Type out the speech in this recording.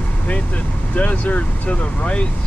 Painted desert to the right.